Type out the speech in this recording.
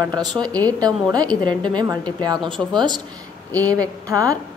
பண்ணுறேன். ஸோ ஏ டேர்மோட இது ரெண்டுமே மல்டிப்ளை ஆகும். So first A vector.